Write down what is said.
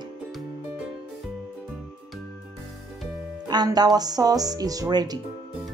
And our sauce is ready.